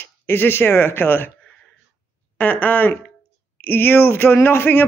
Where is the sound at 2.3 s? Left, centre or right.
Left.